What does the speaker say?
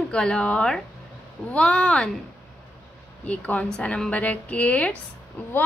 Colour 1। ये कौन सा नंबर है किड्स?